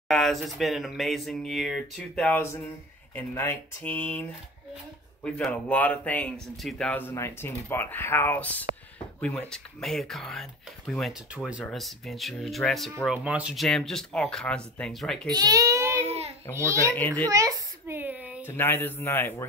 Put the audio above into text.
Guys, it's been an amazing year, 2019. We've done a lot of things in 2019. We bought a house. We went to Kamehacon. We went to Toys R Us Adventure, Jurassic World, Monster Jam, just all kinds of things. Right, Casey? Yeah. And we're going to end it. Christmas. Tonight is the night. We're